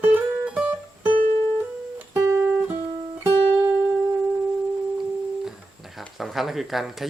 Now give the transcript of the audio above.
นะครับสำคัญก็คือการข